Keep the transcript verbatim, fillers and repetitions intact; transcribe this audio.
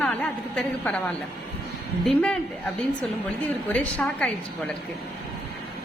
அதுக்கு பிறகு பரவாயில்ல. டிமாண்ட் அப்படின்னு சொல்லும் பொழுது இவருக்கு ஒரே ஷாக் ஆயிடுச்சு போல இருக்கு.